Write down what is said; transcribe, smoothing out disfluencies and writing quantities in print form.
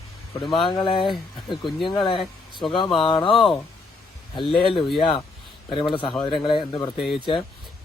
കുടുംബാംഗങ്ങളെ, കുഞ്ഞുങ്ങളെ, സുഖമാണോ? ഹല്ലേലൂയ. പ്രിയമുള്ള സഹോദരങ്ങളെ, എന്ന് പ്രത്യേകിച്ച്